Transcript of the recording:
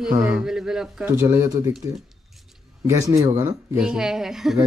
ये है अवेलेबल आपका। तो जलाइए तो देखते हैं। गैस नहीं होगा ना? गैस नहीं है।